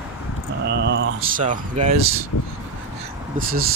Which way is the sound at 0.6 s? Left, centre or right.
Right.